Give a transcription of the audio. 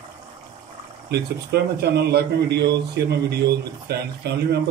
Please subscribe my channel, like my videos, share my videos with friends, family members.